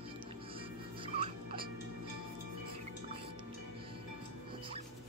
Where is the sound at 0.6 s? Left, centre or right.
Centre.